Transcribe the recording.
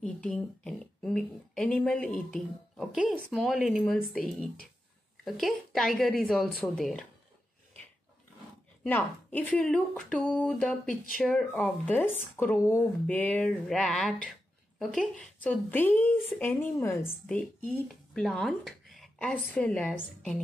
eating and animal eating. Okay, small animals they eat. Okay, tiger is also there. Now, if you look to the picture of this crow, bear, rat, okay, so these animals, they eat plant as well as animal.